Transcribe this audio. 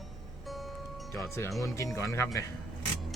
จอดเสือองุ่นกินก่อนครับเนี่ย